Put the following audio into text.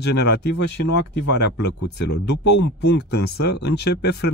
Regenerativă și nu activarea plăcuțelor. După un punct însă începe.